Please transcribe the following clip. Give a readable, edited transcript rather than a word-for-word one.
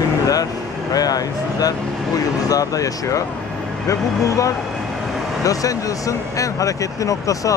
Ünlüler veya ünsüzler bu yıldızlarda yaşıyor. Ve bu bulvar Los Angeles'ın en hareketli noktası.